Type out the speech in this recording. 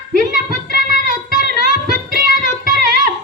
ನಿನ್ನ ಪುತ್ರನಾದ ಉತ್ತರನು ಪುತ್ರಿಯಾದ ಉತ್ತರ.